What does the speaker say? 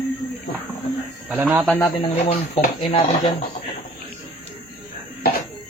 Palanatan natin ng limon. Pukin natin dyan.